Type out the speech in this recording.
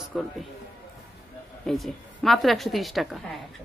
করবে। এই যে মাত্র 130 টাকা। হ্যাঁ।